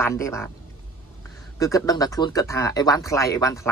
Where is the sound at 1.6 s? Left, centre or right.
Centre.